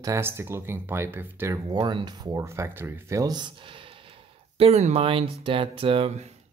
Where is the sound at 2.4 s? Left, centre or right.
Right.